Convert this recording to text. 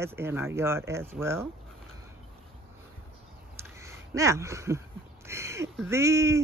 In our yard as well. Now, these